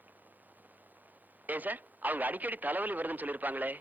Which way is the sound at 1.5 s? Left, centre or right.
Right.